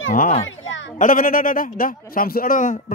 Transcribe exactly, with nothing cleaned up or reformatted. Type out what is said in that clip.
ആ എടാ പിന്നെ എടാ എടാ ഷംസ് എടാ.